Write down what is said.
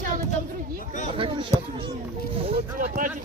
Там другі. А хай кричать собі, що. Молодці, Атлетик.